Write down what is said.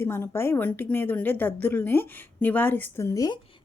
మనపై ఒంటి మీద ఉండే దద్దుర్లని నివారిస్తుంది.